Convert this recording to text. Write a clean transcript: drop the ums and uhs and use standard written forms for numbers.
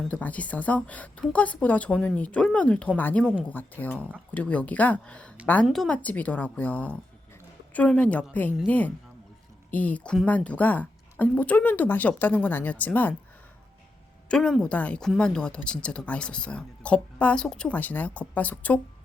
도 맛있어서 돈가스보다 저는 이 쫄면을 더 많이 먹은 것 같아요. 그리고 여기가 만두 맛집이더라고요. 쫄면 옆에 있는 이 군만두가, 아니 뭐 쫄면도 맛이 없다는 건 아니었지만 쫄면보다 이 군만두가 더 진짜 더 맛있었어요. 겉바속촉 아시나요? 겉바속촉?